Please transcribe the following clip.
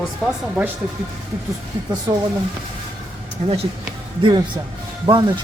Спаса, бачите, підтасовано. Значить, дивимося, баночка.